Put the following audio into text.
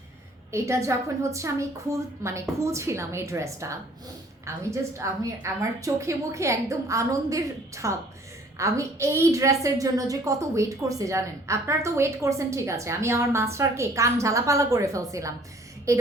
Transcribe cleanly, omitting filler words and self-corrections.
এটা যখন হচ্ছে আমি খুলছিলাম এই ড্রেসটা, আমি আমার চোখে মুখে একদম আনন্দের ছাপ। আমি এই ড্রেসের জন্য যে কত ওয়েট করছি জানেন? আপনারা তো ওয়েট করছেন ঠিক আছে, আমি আমার মাস্টারকে কান ঝালাপালা করে ফেলছিলাম। এই।